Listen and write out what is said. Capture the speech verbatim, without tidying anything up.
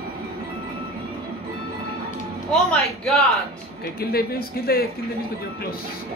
Oh my god! Okay, kill the beast, kill the kill the beast with your claws.